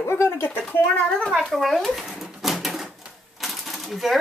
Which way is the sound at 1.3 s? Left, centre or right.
Centre.